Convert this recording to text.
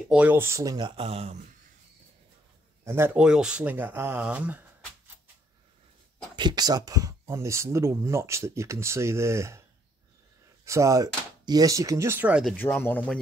Oilslinger arm. And that oil slinger arm picks up on this little notch that you can see there. So yes, you can just throw the drum on, and when